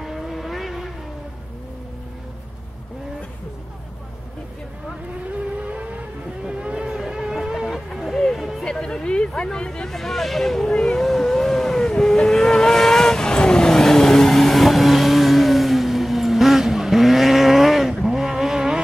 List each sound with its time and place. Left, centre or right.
0.0 s vehicle: centre
5.6 s vehicle: right
7.0 s a sound: centre
8.6 s a sound: centre
9.8 s speech: centre
11.1 s vehicle: centre